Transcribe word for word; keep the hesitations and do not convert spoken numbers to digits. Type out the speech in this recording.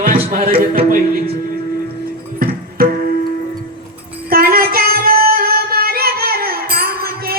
देवांश महाराज आता पहिलीच. कानाच्या. मारे घर कामचे.